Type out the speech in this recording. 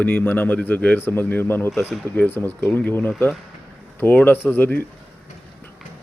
आणि मनामध्ये जर गैरसमज निर्माण होत असेल तर गैरसमज करून घेऊ नका. थोडासा जरी.